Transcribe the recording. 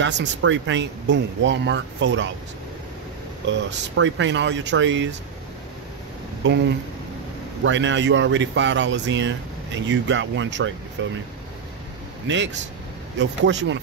Got some spray paint, boom, Walmart, $4. Spray paint all your trays, boom. Right now you already $5 in and you got one tray, you feel me? Next, of course you want to